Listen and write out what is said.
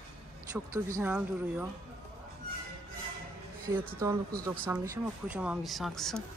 Çok da güzel duruyor. Fiyatı da 19.95 ama kocaman bir saksı.